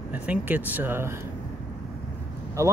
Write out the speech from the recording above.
I think it's a